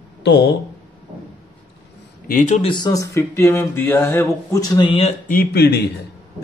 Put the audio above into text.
तो ये जो डिस्टेंस 50 mm दिया है वो कुछ नहीं है, EPD है।